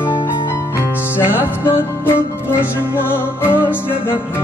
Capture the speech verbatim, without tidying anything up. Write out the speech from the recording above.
Σ' αυτόν τον κόσμο όσοι αγαπούν.